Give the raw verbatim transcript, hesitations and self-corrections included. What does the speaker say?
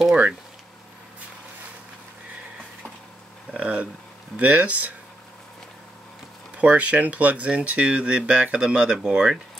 Cord. Uh, this portion plugs into the back of the motherboard.